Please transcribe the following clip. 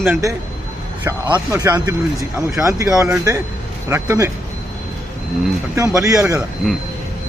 ఏంటంటే ఆత్మశాంతి గురించి. ఆమెకు శాంతి కావాలంటే రక్తమే, రక్తం బలి ఇయ్యాలి కదా.